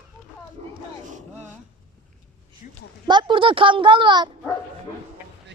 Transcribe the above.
Bak burada kangal var.